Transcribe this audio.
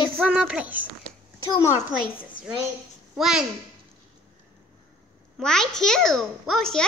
There's one more place. Two more places, right? One. Why two? What was your